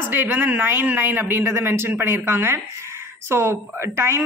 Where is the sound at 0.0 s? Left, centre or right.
Right.